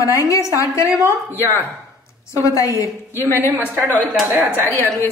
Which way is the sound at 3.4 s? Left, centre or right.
Right.